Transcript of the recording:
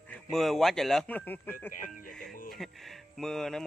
Mưa quá trời lớn luôn. Nước cạn giờ trời mưa. Mưa nữa.